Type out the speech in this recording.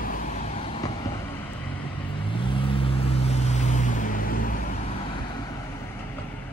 (no speech)